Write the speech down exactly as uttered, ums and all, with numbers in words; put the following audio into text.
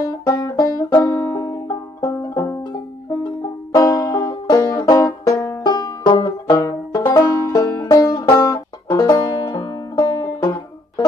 (no speech)